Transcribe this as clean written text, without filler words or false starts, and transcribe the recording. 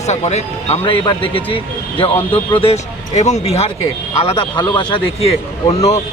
করে। আমরা এবার দেখেছি যে অন্ধ্রপ্রদেশ এবং বিহারকে আলাদা ভালোবাসা দেখিয়ে অন্য